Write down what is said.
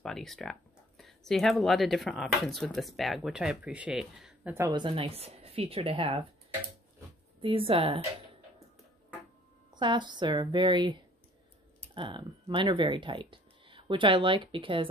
Strap. So you have a lot of different options with this bag, which I appreciate. That's always a nice feature to have. These clasps are very, mine are very tight, which I like because